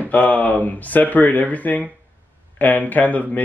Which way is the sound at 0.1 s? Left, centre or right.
Left.